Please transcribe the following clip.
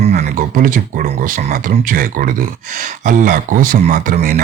అని గొప్పలు చెప్పుకోవడం కోసం మాత్రం చేయకూడదు. అల్లా కోసం మాత్రమే.